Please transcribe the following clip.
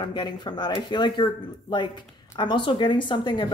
I'm getting from that. I feel like you're like, I'm also getting something about